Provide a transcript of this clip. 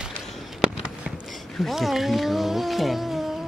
Okay.